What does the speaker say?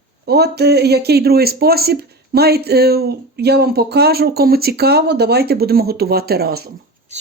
От який другий спосіб. Я вам покажу, кому цікаво, давайте будемо готувати разом.